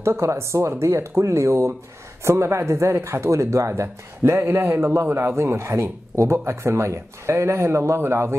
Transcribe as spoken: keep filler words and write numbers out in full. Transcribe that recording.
تقرأ السور ديت كل يوم، ثم بعد ذلك هتقول الدعاء ده: لا إله إلا الله العظيم الحليم، وبقك في المية، لا إله إلا الله العظيم.